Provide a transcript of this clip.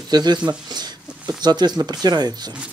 Соответственно, протирается.